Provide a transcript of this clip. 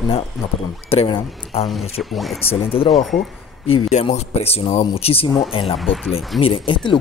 No, perdón, Trevenant han hecho un excelente trabajo y ya hemos presionado muchísimo en la bot lane. Miren, este